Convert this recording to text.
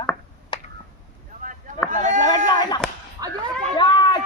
भेटला, भेटला, भेटला, भेटला.